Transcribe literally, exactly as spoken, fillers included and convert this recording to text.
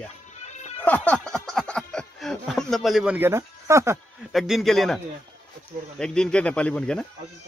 हम नेपाली बन गया ना एक दिन के लिए ना, एक दिन के नेपाली बन गया ना।